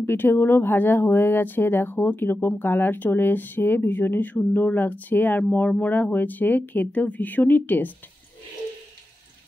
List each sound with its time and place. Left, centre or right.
0.0 s speech: left